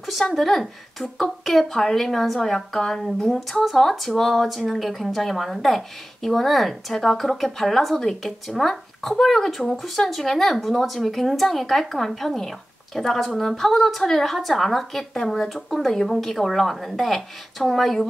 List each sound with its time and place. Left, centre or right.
0.0 s a woman's voice: centre